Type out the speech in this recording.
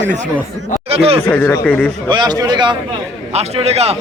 ইলিশ মাছ। KG সাইজের একটা ইলিশ। ওই 800 টাকা, 800 টাকা।